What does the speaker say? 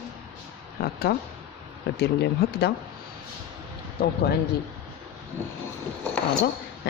هكا غديروا لهم هكذا. Donc عندي هذا.